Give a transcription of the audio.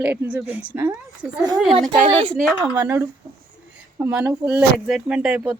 ప్లేట్ని చూపించిన. చూసారా ఎన్ని కాయలు వచ్చినాయో. మా మనడు ఫుల్ ఎగ్జైట్మెంట్ అయిపోతుంది.